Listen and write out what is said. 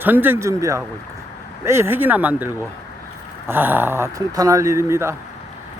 전쟁 준비하고 있고 매일 핵이나 만들고. 아, 통탄할 일입니다.